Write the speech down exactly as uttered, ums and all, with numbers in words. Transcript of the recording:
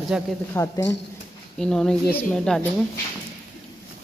जाके दिखाते हैं। इन्होंने ये इसमें डाले हुए।